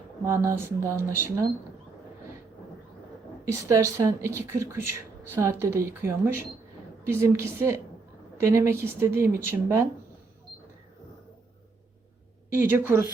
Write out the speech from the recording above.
Manasında anlaşılan. İstersen 2.43 saatte de yıkıyormuş. Bizimkisi denemek istediğim için ben iyice kurusun.